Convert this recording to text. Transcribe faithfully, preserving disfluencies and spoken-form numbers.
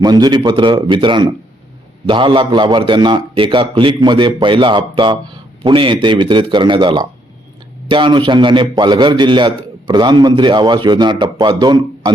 मंजुरीपत्र वितरण, दहा लाख लाभार्थ्यांना एका क्लिकमध्ये पहिला हप्ता पुणे येथे वितरित करण्यात आला. त्या अनुषंगाने पालघर जिल्ह्यात प्रधानमंत्री आवास योजना टप्पा दोन.